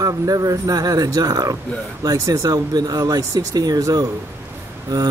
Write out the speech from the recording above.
I've never not had a job. Yeah. Like since I've been like 16 years old.